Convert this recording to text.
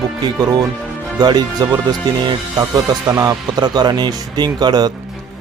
बुक्की करून गाडीत जबरदस्तीने टाकत असताना पत्रकारांनी शूटिंग काढत.